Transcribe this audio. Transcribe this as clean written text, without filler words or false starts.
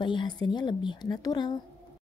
Supaya hasilnya lebih natural.